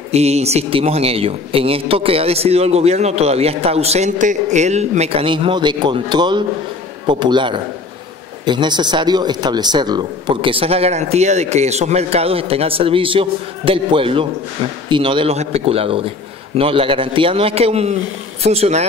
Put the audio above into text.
Y insistimos en ello. En esto que ha decidido el gobierno todavía está ausente el mecanismo de control popular. Es necesario establecerlo, porque esa es la garantía de que esos mercados estén al servicio del pueblo y no de los especuladores. No, la garantía no es que un funcionario